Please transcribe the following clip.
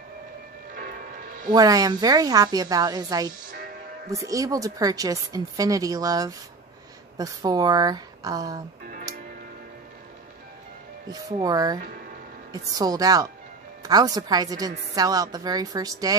What I am very happy about is I was able to purchase Infinity Love before it sold out. I was surprised it didn't sell out the very first day.